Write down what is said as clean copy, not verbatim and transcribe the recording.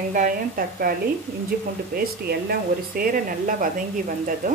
வெங்காயம், தக்காளி, இஞ்சி பூண்டு பேஸ்ட் எல்லாம் ஒரு சேர நல்லா வதங்கி வந்ததும்.